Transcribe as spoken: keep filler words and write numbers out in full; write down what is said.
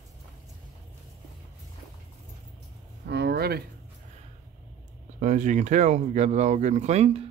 Alrighty. So as you can tell, we've got it all good and cleaned.